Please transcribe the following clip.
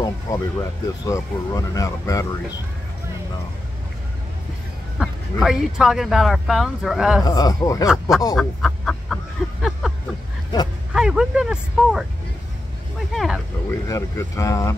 Gonna probably wrap this up. We're running out of batteries. And are you talking about our phones or us? Well, both. Hey, we've been a sport. We have. But we've had a good time.